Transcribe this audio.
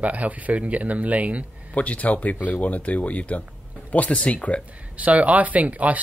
About healthy food and getting them lean. What do you tell people who want to do what you've done? What's the secret? So I think I